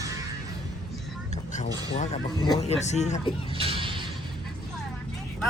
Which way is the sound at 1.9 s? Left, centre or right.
Centre.